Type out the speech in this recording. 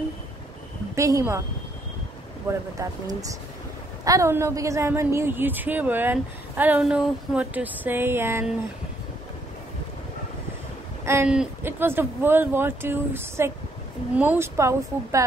Behemoth, whatever that means. I don't know because I'm a new YouTuber and I don't know what to say. And it was the World War II most powerful battle.